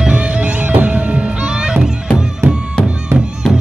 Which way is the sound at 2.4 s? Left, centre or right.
Right.